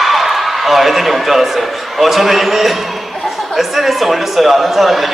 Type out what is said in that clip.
아, 애들이 온 줄 알았어요. 저는 이미 SNS에 올렸어요. 아는 사람.